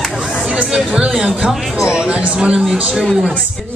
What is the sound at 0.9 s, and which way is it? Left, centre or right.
Speech, right.